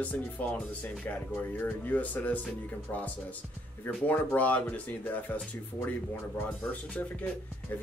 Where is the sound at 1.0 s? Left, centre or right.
Left.